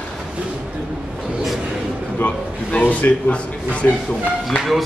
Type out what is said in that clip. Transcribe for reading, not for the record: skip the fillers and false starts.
Tu dois hausser le ton. Je vais.